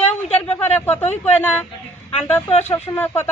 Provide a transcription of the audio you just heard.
ওইটার ব্যাপারে কতই কয় না, আমরা তো সবসময় কথা।